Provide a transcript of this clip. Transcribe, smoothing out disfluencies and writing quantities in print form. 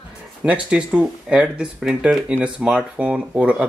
Next is to add this printer in a smartphone or